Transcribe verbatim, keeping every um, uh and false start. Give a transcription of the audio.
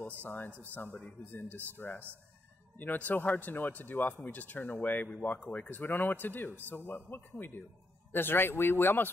Signs of somebody who's in distress. You know, it's so hard to know what to do. Often we just turn away, we walk away, because we don't know what to do. So what, what can we do? That's right. We, we almost